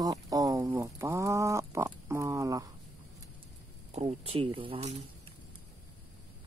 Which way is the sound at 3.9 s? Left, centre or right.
Right.